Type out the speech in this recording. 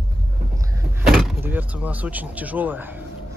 Дверца у нас очень тяжелая.